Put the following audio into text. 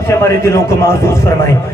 से हमारे दिलों को महफूज फरमाए।